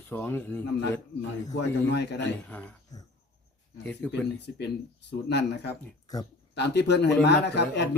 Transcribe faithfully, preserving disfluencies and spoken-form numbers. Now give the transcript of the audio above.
สองนี่อันนี้ น้ำหนัก เจ็ด หน่อยกว่าจังน้อยก็ได้ อันนี้ห้า เจ็ดคือ สิเป็น เพิ่น สิเป็นสูตรนั่นนะครับ ครับ ตามที่เพิ่นให้มานะครับแอด